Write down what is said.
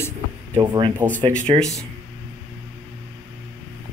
Dover Impulse fixtures.